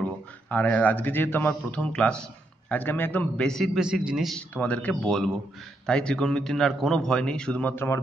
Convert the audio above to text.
আর আজকে যেহেতু আমার প্রথম ক্লাস, আজকে আমি একদম বেসিক বেসিক জিনিস তোমাদেরকে বলবো। তাই ত্রিকোণমিতি নিয়ে আর কোনো ভয় নেই, শুধুমাত্র আমার।